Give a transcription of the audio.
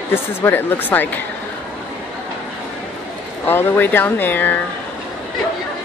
This is what it looks like. All the way down there.